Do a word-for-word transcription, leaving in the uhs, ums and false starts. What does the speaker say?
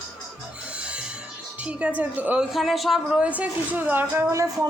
ঠিক আছে, তো ওইখানে সব রয়েছে, কিছু দরকার হলে ফোন।